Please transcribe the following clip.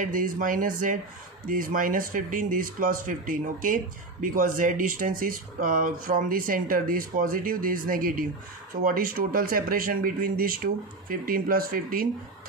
This is minus z, this is minus 15, this plus 15. Okay, because z distance is from the center, this positive, this negative. So what is total separation between these two? 15 plus 15,